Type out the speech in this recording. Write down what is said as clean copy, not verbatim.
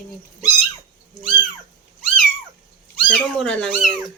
Pero mura lang yan.